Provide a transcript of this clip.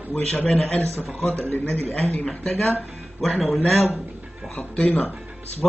وشبانه قال الصفقات اللي النادي الأهلي محتاجها، وإحنا قلناها وحطينا.